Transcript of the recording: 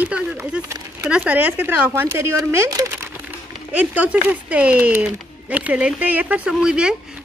Esas son las tareas que trabajó anteriormente. Entonces, excelente, Jefferson, muy bien.